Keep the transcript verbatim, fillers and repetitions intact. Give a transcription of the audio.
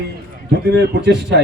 দুদিনের প্রচেষ্টায়।